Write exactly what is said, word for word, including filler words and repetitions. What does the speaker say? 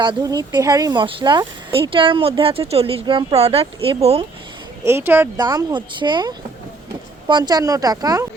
রাঁধুনি তেহারি মশলা, এইটার মধ্যে আছে চল্লিশ গ্রাম প্রোডাক্ট এবং এইটার দাম হচ্ছে পঞ্চান্ন টাকা।